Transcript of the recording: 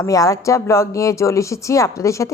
আমি আরেকটা ব্লগ নিয়ে চলে এসেছি আপনাদের সাথে।